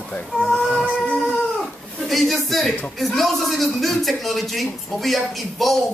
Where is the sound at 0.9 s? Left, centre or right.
Left.